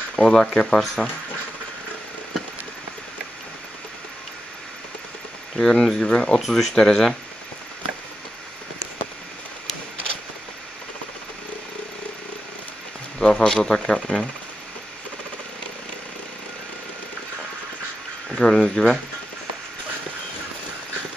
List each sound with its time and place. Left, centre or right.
0.1 s speech: centre
5.6 s speech: centre
13.2 s speech: centre
18.4 s speech: centre